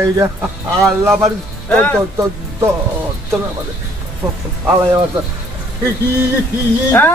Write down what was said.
আল্লাহ আমার। ফালাই।